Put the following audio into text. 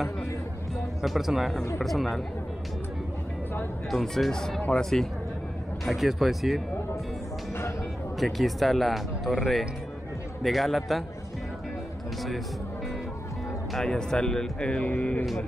Al personal. Entonces, ahora sí, aquí les puedo decir que aquí está la torre de Gálata. Entonces, ahí está el